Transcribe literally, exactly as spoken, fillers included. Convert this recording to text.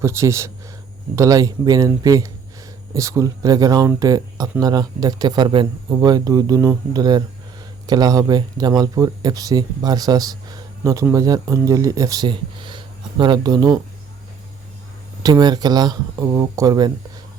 পঁচিশ Dhalai BNP school প্লেগ্রাউন্ডে আপনারা দেখতে পারবেন। উভয় দুই দুনো দলের খেলা হবে, জামালপুর এফসি ভার্সাস নতুন বাজার অঞ্জলি এফসি। আপনারা দোনো টিমের খেলা উপভোগ করবেন।